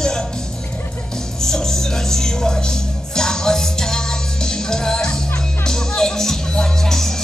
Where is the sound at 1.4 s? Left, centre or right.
Centre.